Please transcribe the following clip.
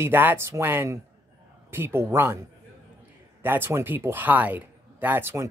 That's when people run. That's when people hide. That's when